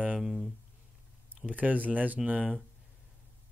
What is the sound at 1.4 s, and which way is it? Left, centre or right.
Speech, right.